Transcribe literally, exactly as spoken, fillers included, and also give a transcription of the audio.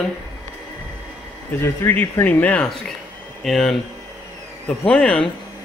Is our three D printing mask, and the plan